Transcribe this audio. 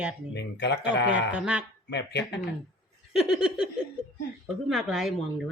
8 นี่ 1 กรกฎา 98 ก็มัก แม่เพชร ก็คือมักหลายหม่องเด้อ